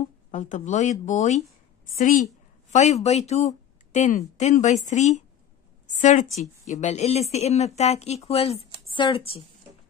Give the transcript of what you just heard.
Multiplied by 3. 5 by 2 10، 10 by 3 30. يبقى ال LCM بتاعك equals 30.